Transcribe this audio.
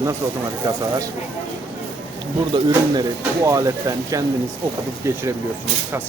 Nasıl otomatik kasalar? Burada ürünleri bu aletten kendiniz okutup geçirebiliyorsunuz. Kasa.